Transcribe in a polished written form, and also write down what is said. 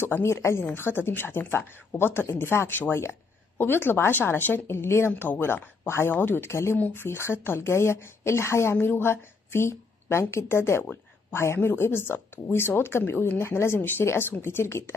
أمير قال ان الخطة دي مش هتنفع وبطل اندفاعك شوية، وبيطلب عشاء علشان الليلة مطولة، وهيقعدوا يتكلموا في الخطة الجاية اللي هيعملوها في بنك التداول وهيعملوا إيه بالظبط. وسعود كان بيقول ان إحنا لازم نشتري أسهم كتير جدا.